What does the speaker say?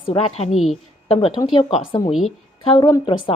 สุราษฎร์ธานี ตำรวจท่องเที่ยวเกาะสมุย เข้าร่วมตรวจสอบ